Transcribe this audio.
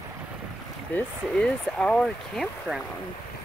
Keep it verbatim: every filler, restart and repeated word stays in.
This is our campground.